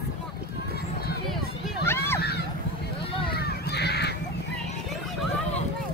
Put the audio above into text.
Heel, heel.